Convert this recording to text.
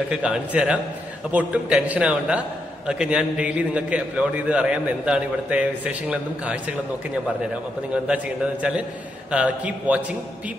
ഒക്കെ കാണിച്ചു തരാം. അപ്പോൾ ഒട്ടും ടെൻഷൻ ആവണ്ട. അതൊക്കെ ഞാൻ ഡെയിലി നിങ്ങൾക്ക് അപ്ലോഡ് ചെയ്ത് അറിയാം എന്താണ് ഇവിടുത്തെ വിശേഷങ്ങളെന്നും കാഴ്ചകളെന്നും ഒക്കെ ഞാൻ പറഞ്ഞുതരാം. അപ്പോൾ നിങ്ങൾ എന്താ ചെയ്യേണ്ടതെന്ന് വെച്ചാൽ keep watching P.